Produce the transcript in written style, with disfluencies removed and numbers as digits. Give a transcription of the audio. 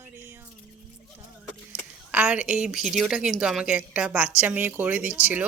আর এই ভিডিওটা কিন্তু আমাকে একটা বাচ্চা মেয়ে করে দিচ্ছিল।